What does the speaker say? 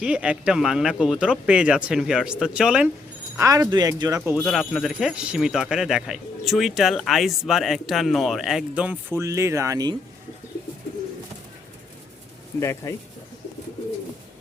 একটা মাংনা কবুতরও পেয়ে যাচ্ছেন ভিউয়ার্স। তো চলেন আর দুই এক জোড়া কবুতর আপনাদেরকে সীমিত আকারে দেখাই। চুইটাল আইস বার একটা নর, একদম ফুললি রানিং, দেখাই।